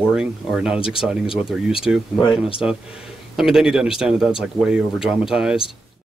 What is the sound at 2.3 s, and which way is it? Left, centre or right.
Speech, left.